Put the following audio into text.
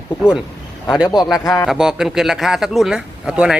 ทุกรุ่นเดี๋ยวบอกราคาบอกเกินราคาสักรุ่นนะเอาตัวไหน